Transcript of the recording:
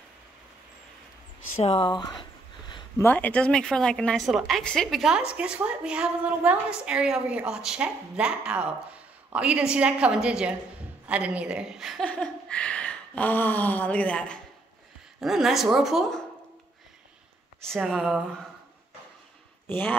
So, but it does make for like a nice little exit because guess what? We have a little wellness area over here. Oh, check that out. Oh, you didn't see that coming, did you? I didn't either. Oh, look at that. And then a nice whirlpool. So, yeah.